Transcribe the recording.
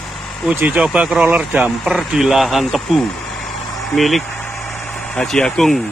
Uji coba crawler dumper di lahan tebu milik Haji Agung.